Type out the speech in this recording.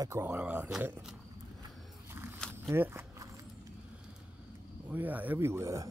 Growing around here. Yeah. Oh yeah, everywhere.